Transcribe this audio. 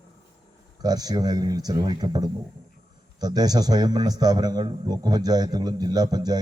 കാർഷിക മേഖലയിൽ ചെലവഴിക്കപ്പെടുന്നു. തദ്ദേശ സ്വയംഭരണ സ്ഥാപനങ്ങൾ, ബ്ലോക്ക് പഞ്ചായത്തുകളും ജില്ലാ പഞ്ചായത്തുകളും.